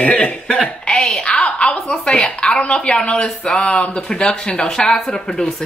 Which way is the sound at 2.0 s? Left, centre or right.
Left.